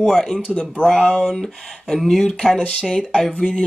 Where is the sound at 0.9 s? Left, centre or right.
Left.